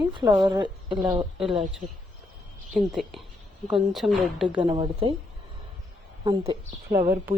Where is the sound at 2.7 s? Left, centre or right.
Centre.